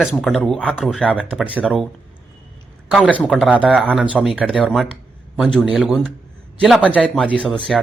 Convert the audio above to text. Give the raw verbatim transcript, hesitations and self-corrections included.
ಮುಖಂಡರು ಆಕ್ರೋಶ ವ್ಯಕ್ತಪಡಿಸಿದರು. ಕಾಂಗ್ರೆಸ್ ಮುಖಂಡರಾದ ಆನಂದ್ ಸ್ವಾಮಿ ಕಡದೇವರಮಠ್, ಮಂಜು ನೀಲಗುಂದ್, ಜಿಲ್ಲಾ ಪಂಚಾಯತ್ ಮಾಜಿ ಸದಸ್ಯ.